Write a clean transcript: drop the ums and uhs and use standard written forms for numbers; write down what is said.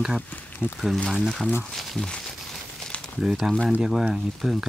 ครับ เห็ดเผิ้งหวานนะครับเนาะ หรือทางบ้านเรียกว่าเห็ดเผิ้งก